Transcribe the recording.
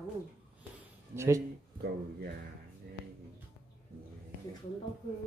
Nyob 10 yam.